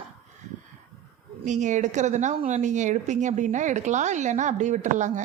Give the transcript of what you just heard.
நீங்கள் எடுக்கிறதுனா நீங்கள் எடுப்பீங்க அப்படின்னா எடுக்கலாம், இல்லைன்னா அப்படியே விட்டுறலாங்க.